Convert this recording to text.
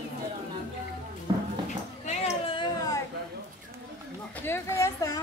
Yo creo que ya está.